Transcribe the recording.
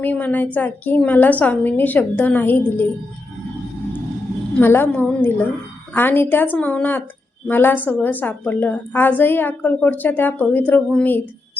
म्हणायचा की मला स्वामींनी शब्द नाही दिले, मला मौन दिलं. आणि त्याच मौनात मला सगळं सापडलं. आजही अक्कलकोटच्या त्या पवित्र भूमीत.